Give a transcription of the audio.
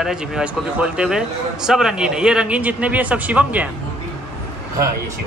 Jimmy भाई इसको भी खोलते हुए, सब रंगीन है। ये रंगीन जितने भी है सब शिवम के हैं। हाँ, ये शिवम।